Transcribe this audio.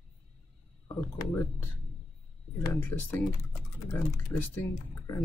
I'll call it event listing, event listing.